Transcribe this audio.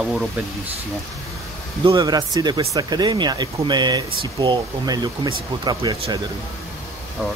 Lavoro bellissimo. Dove avrà sede questa accademia e come si può, o meglio, come si potrà poi accedervi? Allora,